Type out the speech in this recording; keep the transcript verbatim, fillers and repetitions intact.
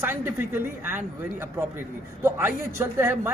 Scientifically and very appropriately. तो आइए चलते हैं। मैं।